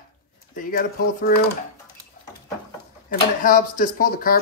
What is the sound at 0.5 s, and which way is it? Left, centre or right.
Speech, left.